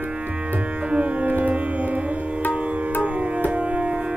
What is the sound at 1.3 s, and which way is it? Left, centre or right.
Music, right.